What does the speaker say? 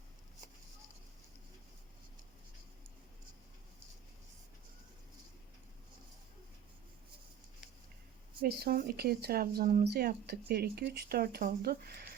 Ve son ikili trabzanımızı yaptık. 1, 2, 3, 4 oldu.